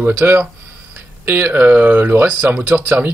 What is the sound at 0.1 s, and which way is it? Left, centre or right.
Speech, right.